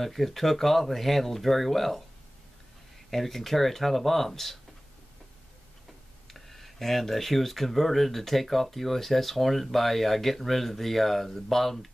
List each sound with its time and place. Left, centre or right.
0.0 s speech: centre
3.1 s speech: centre
6.3 s speech: centre